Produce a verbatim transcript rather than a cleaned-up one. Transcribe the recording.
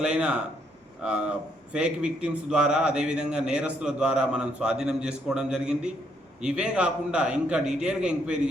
అయిన fake victims ద్వారా, అదేవిధంగా నేరస్తుల ద్వారా మనం స్వాధీనం చేసుకోవడం జరిగింది. ఇవే కాకుండా ఇంకా డీటెయిల్గా ఎంక్వైరీ.